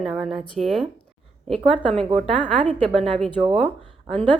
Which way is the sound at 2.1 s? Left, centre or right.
Right.